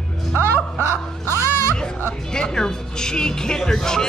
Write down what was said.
Oh, Hitting her cheek, hitting her chin.